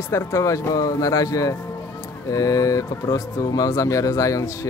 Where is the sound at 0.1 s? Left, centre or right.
Left.